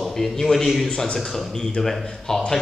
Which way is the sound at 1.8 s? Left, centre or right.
Centre.